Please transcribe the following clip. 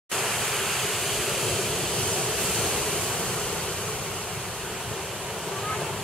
(no speech)